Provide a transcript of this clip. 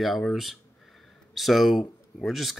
Hours. So we're just